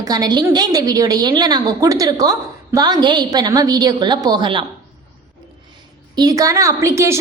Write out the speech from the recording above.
அதுக்கான லிங்கை இந்த வீடியோட எண்ணில் நாங்கள் கொடுத்துருக்கோம். வாங்க, இப்போ நம்ம வீடியோக்குள்ளே போகலாம். இதுக்கான அப்ளிகேஷன்.